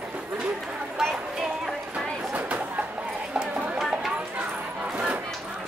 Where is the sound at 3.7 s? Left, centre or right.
Centre.